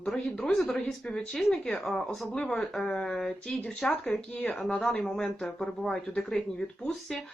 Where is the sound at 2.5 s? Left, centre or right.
Centre.